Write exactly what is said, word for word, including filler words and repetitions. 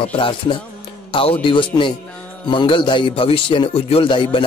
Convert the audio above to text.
પ્રાર્થના. આવો દિવસને મંગલદાયી, ભવિષ્યને ઉજ્જવલદાયી બના.